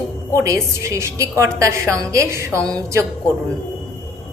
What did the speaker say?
করে সৃষ্টিকর্তার সঙ্গে সংযোগ করুন।